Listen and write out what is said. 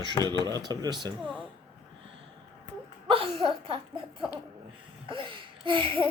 Şuraya doğru atabilirsin. Vallahi patladım.